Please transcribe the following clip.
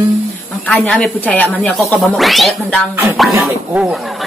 Makanya ame percaya mania ko, ko ba mo percaya mendang. Ko.